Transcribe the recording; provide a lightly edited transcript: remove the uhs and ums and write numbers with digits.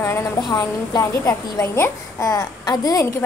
ആണ് നമ്മുടെ ഹാങ്ങിങ് plant turtle wine. അത് എനിക്ക്.